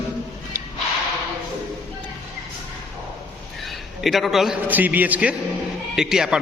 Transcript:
এটা total 3 BHK একটি।